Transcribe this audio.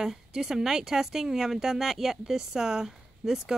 Do some night testing. We haven't done that yet this go.